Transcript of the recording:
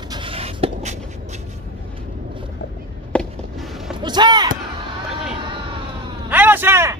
おっしゃー。はい、わし。